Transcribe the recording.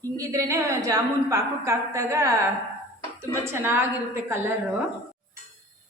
ಹಿಂಗಿದ್ರೇ ಜಾಮೂನ್ ಪಾಕಕ್ಕೆ ಹಾಕಿದಾಗ ತುಂಬ ಚೆನ್ನಾಗಿರುತ್ತೆ ಕಲರು.